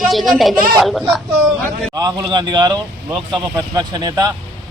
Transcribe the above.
జగన్ తదితరులు పాల్గొన్నారు. రాహుల్ గాంధీ గారు లోక్సభ ప్రతిపక్ష నేత.